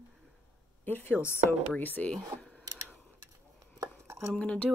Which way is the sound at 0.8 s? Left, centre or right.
Left.